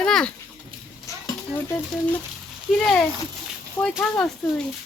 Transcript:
না রোদের জন্য। কি রে, কই থাকস তুই?